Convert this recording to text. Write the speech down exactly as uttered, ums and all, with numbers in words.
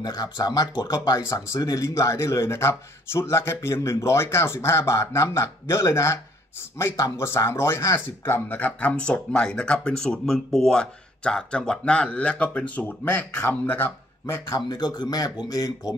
นะครับสามารถกดเข้าไปสั่งซื้อในลิงก์ไลน์ได้เลยนะครับชุดละแค่เพียงหนึ่งร้อยเก้าสิบห้าบาทน้ำหนักเยอะเลยนะฮะ ไม่ต่ำกว่าสามร้อยห้าสิบกรัมนะครับทำสดใหม่นะครับเป็นสูตรเมืองปัวจากจังหวัดน่านและก็เป็นสูตรแม่คำนะครับแม่คำเนี่ยก็คือแม่ผมเองผม